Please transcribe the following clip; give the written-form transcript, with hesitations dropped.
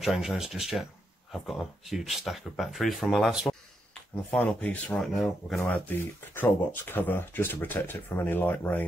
Change those just yet. I've got a huge stack of batteries from my last one. And the final piece right now, we're going to add the control box cover just to protect it from any light rain.